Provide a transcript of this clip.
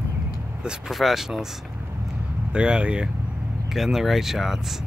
This professionals, they're out here getting the right shots.